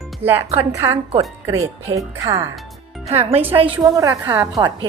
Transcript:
และค่อนข้างกดเกรดเพชรค่ะ หากไม่ใช่ช่วงราคาพอร์ตเพ